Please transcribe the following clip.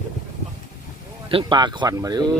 ถึงปลาขวัญมาดิ